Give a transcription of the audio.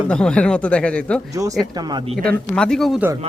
দমের মতো দেখা যেত। জোস একটা মাদি। এটা মাদি কবুতর?